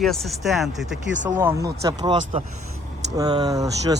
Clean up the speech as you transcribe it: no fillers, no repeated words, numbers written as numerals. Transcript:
Асистенти, такий салон, ну це просто щось.